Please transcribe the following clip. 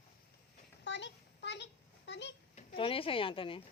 ตัวนี้ ตัวนี้ ตัวนี้ ตัวนี้ชื่อหยังตัวนี้?